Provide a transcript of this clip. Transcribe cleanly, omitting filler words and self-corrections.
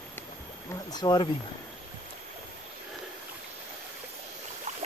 Right inside of him.